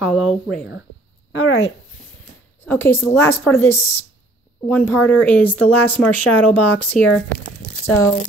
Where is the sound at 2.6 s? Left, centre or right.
Centre.